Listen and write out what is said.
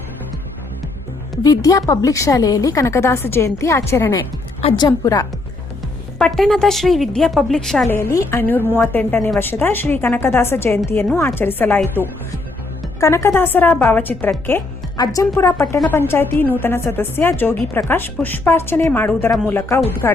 ವಿದ್ಯಾ public ಶಾಲೆಯಲ್ಲಿ ಕನಕದಾಸ ಜಯಂತಿ ಆಚರಣೆ. ಅಜ್ಜಂಪುರ ಪಟ್ಟಣದ ಶ್ರೀ ವಿದ್ಯಾ ಪಬ್ಲಿಕ್ ಶಾಲೆಯಲ್ಲಿ 538ನೇ ವರ್ಷದ ಶ್ರೀ ಕನಕದಾಸ ಜಯಂತಿಯನ್ನು ಆಚರಿಸಲಾಯಿತು. ಕನಕದಾಸರ ಭಾವಚಿತ್ರಕ್ಕೆ ಅಜ್ಜಂಪುರ ಪಟ್ಟಣ ಪಂಚಾಯಿತಿ ನೂತನ ಸದಸ್ಯ ಜೋಗಿ ಪ್ರಕಾಶ್ ಪುಷ್ಪಾರ್ಚನೆ ಮಾಡುವುದರ ಮೂಲಕ ಉದ್ಘಾಟನೆ.